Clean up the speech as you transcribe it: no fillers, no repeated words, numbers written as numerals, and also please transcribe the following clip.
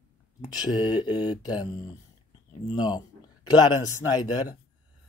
Czy ten, no, Clarence Snyder.